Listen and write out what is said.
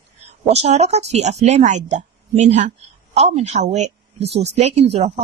وشاركت في أفلام عدة منها آه من حواء، لصوص لكن ظرفاء.